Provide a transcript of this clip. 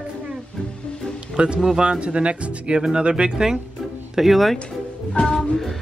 Let's move on to the next. You have another big thing that you like?